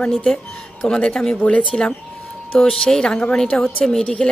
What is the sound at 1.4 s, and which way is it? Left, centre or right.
Speech, left.